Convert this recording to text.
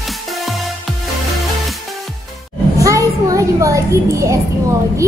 Hai semua, jumpa lagi di Estimology.